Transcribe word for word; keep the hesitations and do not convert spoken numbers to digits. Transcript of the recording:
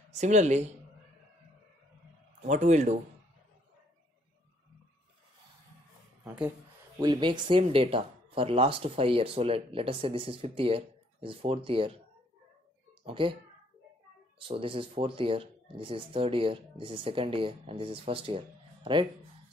Similarly, what we will do, okay, we'll make same data for last five years. So let, let us say this is fifth year, this is fourth year, okay, so this is fourth year, this is third year, this is second year, and this is first year, right?